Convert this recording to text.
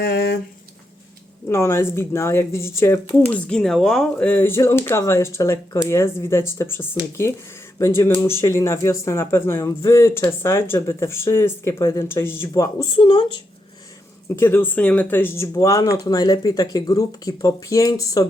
No ona jest bidna, jak widzicie, pół zginęło, zielonkawa jeszcze lekko jest, widać te przesmyki. Będziemy musieli na wiosnę na pewno ją wyczesać, żeby te wszystkie pojedyncze źdźbła usunąć. Kiedy usuniemy te źdźbła, no to najlepiej takie grupki po 5 sobie.